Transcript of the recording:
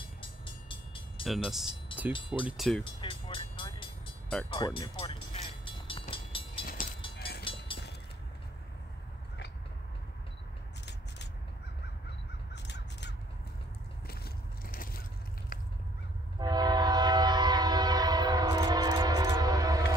And it's 2:42 at Courtney.